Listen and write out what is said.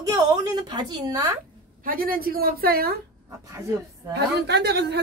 여기에 어울리는 바지 있나? 바지는 지금 없어요. 아, 바지 없어요? 바지는 딴 데 가서.